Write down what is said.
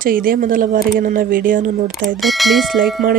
ಇದೇ ಮೊದಲ ಬಾರಿಗೆ ನನ್ನ ವಿಡಿಯೋನ ನೋಡ್ತಾ ಇದ್ದರೆ ಪ್ಲೀಸ್ ಲೈಕ್ ಮಾಡಿ.